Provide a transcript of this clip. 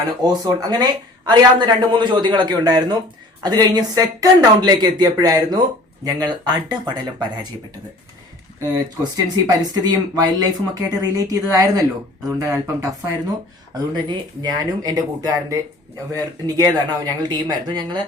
Ozone, അങ്ങനെ അറിയാവുന്ന 2-3 ചോദ്യങ്ങളൊക്കെ ഉണ്ടായിരുന്നു. അത് കഴിഞ്ഞ് സെക്കൻഡ് റൗണ്ടിലേക്ക് എത്തിയപ്പോഴായിരുന്നു ഞങ്ങൾ അടപടലം പരാജയപ്പെട്ടത്. ക്വസ്റ്റ്യൻസ് ഈ പരിസ്ഥിതിയും വൈൽഡ് ലൈഫും ഒക്കെ ആയിട്ട് റിലേറ്റ് ചെയ്തതായിരുന്നല്ലോ, അതുകൊണ്ട് അല്പം ടഫായിരുന്നു. അതുകൊണ്ട് തന്നെ ഞാനും എന്റെ കൂട്ടുകാരന്റെ നികേതാണ്, ഞങ്ങൾ ടീമായിരുന്നു. ഞങ്ങൾ.